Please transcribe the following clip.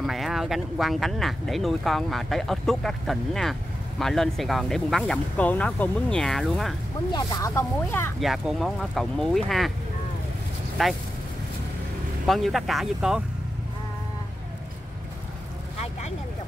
Mẹ gánh quang gánh nè để nuôi con mà tới ở tuốt các tỉnh nè, mà lên Sài Gòn để buôn bán. Dặm cô nói cô mướn nhà luôn á. Mướn nhà trọ Cầu Muối á. Và cô món ở Cầu Muối ha. Đây. Bao nhiêu tất cả vậy cô? Hai cái 50.